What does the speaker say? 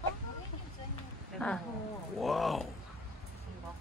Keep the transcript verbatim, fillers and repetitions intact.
อ่ะ Wow.